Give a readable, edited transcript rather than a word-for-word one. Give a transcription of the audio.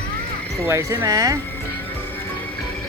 สวยใช่ไหม